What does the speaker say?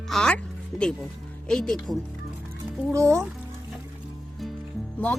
আর দেব। এই দেখুন পুরো।